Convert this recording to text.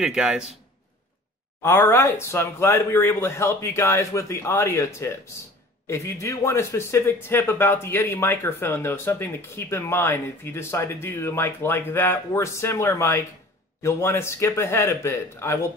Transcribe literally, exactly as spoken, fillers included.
Guys. All right, so I'm glad we were able to help you guys with the audio tips. If you do want a specific tip about the Yeti microphone, though, something to keep in mind if you decide to do a mic like that or a similar mic, you'll want to skip ahead a bit. I will